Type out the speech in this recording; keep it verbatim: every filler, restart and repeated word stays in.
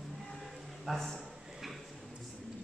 Passo.